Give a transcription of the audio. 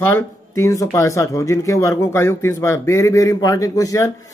365 हो, जिनके वर्गों का योग 365। Very very important question.